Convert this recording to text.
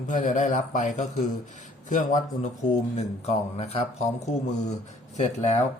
เพื่อนจะได้รับไปก็คือเครื่องวัดอุณหภูมิ 1 กล่องนะครับ พร้อมคู่มือเสร็จแล้ว